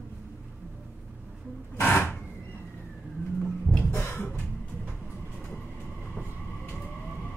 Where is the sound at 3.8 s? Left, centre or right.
Left.